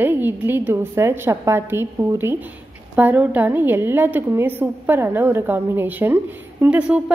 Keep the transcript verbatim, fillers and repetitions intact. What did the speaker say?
இட்லி, தோசை, சப்பாத்தி, பூரி, பரோட்டான்னு எல்லாத்துக்குமே சூப்பரான ஒரு காம்பினேஷன். இந்த சூப்பர்.